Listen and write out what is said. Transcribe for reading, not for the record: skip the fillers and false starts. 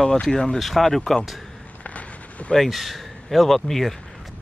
Wat hier aan de schaduwkant opeens heel wat meer.